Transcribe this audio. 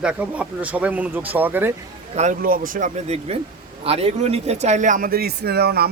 দেখাবো, আপনারা সবাই মনোযোগ সহকারে কালারগুলো অবশ্যই আপনি দেখবেন। আর এগুলো নিতে চাইলে আমাদের স্ক্রিনে দেওয়া নাম্বার।